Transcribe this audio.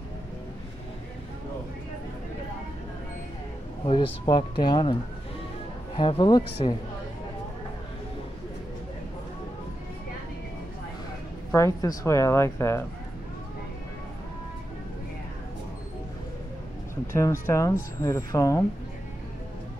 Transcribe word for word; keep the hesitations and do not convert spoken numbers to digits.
We'll just walk down and have a look-see. Right this way, I like that. Some tombstones made of foam.